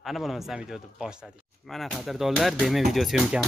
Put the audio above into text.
Qani bo'lmasam videoni boshladik. Mana qadrdonlar, demak video syomkamizni.